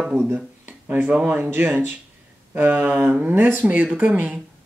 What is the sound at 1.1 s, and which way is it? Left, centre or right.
Speech, right.